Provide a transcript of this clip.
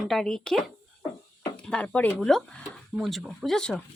রেখে তারপর এগুলো মুছবো, বুঝেছো?